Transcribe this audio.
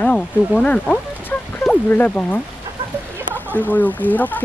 요거는 엄청 큰 물레방아. 그리고 여기 이렇게.